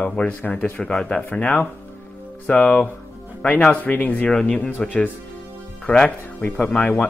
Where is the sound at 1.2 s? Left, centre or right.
Left.